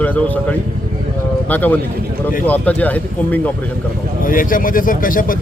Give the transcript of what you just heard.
जवळ सकाळी नाकाबंदी केली, परंतु आता जे आहे ते कोम्बिंग ऑपरेशन करत आहोत. याच्यामध्ये सर कशा पद्धती?